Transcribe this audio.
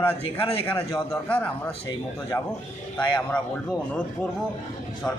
আমরা যেখানে যেখানে যাওয়া দরকার আমরা সেই মতো যাব। তাই আমরা বলবো, অনুরোধ করব সরকার।